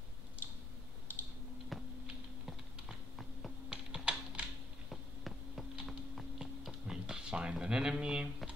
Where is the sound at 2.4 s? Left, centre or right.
Centre.